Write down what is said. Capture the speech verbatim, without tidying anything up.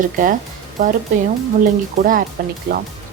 இருக்க பருப்பையும் முள்ளங்கி கூட ஆட் பண்ணிக்கலாம்.